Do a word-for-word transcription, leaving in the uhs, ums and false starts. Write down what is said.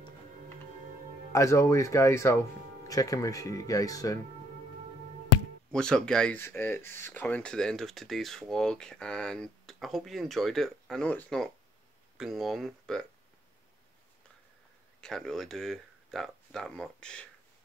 As always guys, I'll check in with you guys soon. What's up guys, it's coming to the end of today's vlog and I hope you enjoyed it. I know it's not been long, but can't really do that that much.